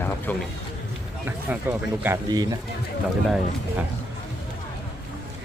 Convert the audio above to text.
นะครับช่วงนี้ นะก็เป็นโอกาสดีนะเราจะได้